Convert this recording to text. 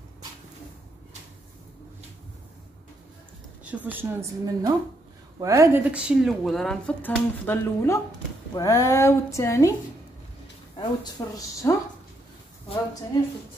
شوفوا شنو نزل منها. وعاد هداك الشيء الأول راه نفضتها النفضه الأولى، وعاود ثاني عاود تفرشتها، وعاود ثاني نفضتها.